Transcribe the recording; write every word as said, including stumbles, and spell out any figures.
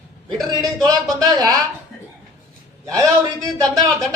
Meter reading ತೊಳಕ್ ಬಂದಾಗ ಯಾವ್ಯಾವ ರೀತಿ ದಂಡ ದಂಡ.